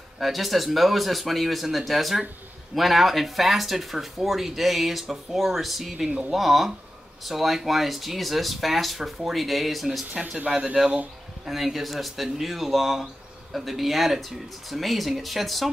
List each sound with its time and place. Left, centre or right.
0.2 s speech: centre
10.5 s speech: right
11.4 s speech: centre